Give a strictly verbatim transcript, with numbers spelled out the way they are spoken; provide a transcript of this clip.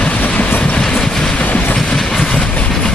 (no speech)